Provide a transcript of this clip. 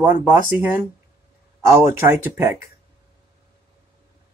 One bossy hen, I will try to peck.